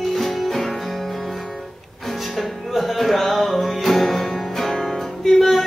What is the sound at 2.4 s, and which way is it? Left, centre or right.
Music, centre.